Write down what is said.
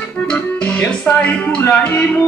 Eu saí por aí.